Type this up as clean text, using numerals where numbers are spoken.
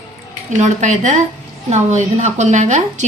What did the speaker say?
ಈಗ ನೋಡಪ್ಪ, ಇದು ನಾವು ಇದನ್ನ ಹಾಕೊಂಡ್ಮ್ಯಾಗ.